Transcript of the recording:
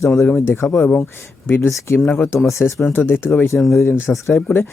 তোমাদেরকে আমি দেখাবো এবং ভিডিও স্কিপ না করে তোমরা শেষ পর্যন্ত দেখতে পাবে। এই চ্যানেল সাবস্ক্রাইব করে।